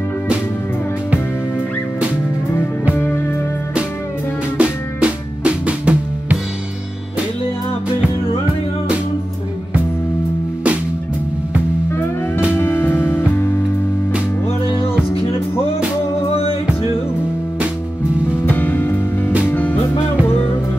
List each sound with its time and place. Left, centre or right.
4.6 s drum: right
12.5 s music: left
18.4 s music: left